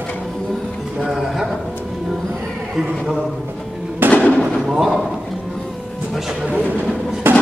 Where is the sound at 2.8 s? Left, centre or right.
Centre.